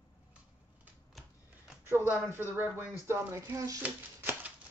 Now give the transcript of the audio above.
Triple diamond for the Red Wings, Dominik Hasek.